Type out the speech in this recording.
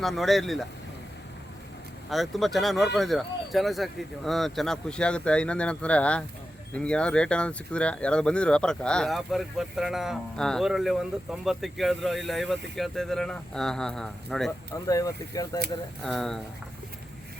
ನಾನು ನೋಡೇ ಇರಲಿಲ್ಲ. ಹಾಗಾಗಿ ತುಂಬ ಚೆನ್ನಾಗಿ ನೋಡ್ಕೊಂಡಿದ್ದೀರಾ. ಚೆನ್ನಾಗಿ ಸಾಕ್ತಿದ್ದೀವಿ. ಹಾಂ, ಚೆನ್ನಾಗಿ ಖುಷಿ ಆಗುತ್ತೆ. ಇನ್ನೊಂದೇನಂತಂದ್ರೆ, ನಿಮ್ಗೆ ಏನಾದ್ರು ರೇಟ್ ಏನಾದ್ರು ಸಿಕ್ಕಿದ್ರೆ, ಯಾರಾದ್ರು ಬಂದಿದ್ರು ವ್ಯಾಪಾರಕ್ಕ? ವ್ಯಾಪಾರಕ್ಕೆ ಬರ್ತಾರಣ. ಊರಲ್ಲಿ ಒಂದು 90 ಕೇಳಿದ್ರು, ಇಲ್ಲ 50 ಕೇಳ್ತಾ ಇದಾರಣ. ಹಾಂ ಹಾಂ ಹಾಂ ನೋಡಿ. ಒಂದು 50 ಕೇಳ್ತಾ ಇದಾರೆ. ಹಾಂ.